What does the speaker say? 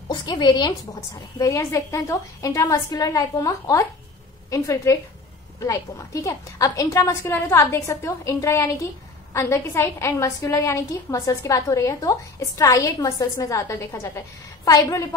उसके वेरिएंट्स बहुत सारे वेरिएंट्स देखते हैं तो इंट्रामस्कुलर लाइपोमा और इन्फिल्ट्रेट लाइपोमा, ठीक है। अब इंट्रामस्कुलर है तो आप देख सकते हो, इंट्रा यानी कि अंदर की side and muscular यानी कि मसल्स की बात हो रही है, तो स्ट्राइएट मसल्स में ज्यादातर देखा जाता है। फाइब्रोलिपोमा।